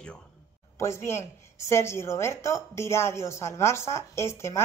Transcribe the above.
Pues bien, Sergi Roberto dirá adiós al Barça este martes.